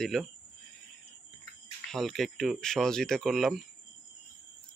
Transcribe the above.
দিল, হালকা একটু সহযোগিতা করলাম।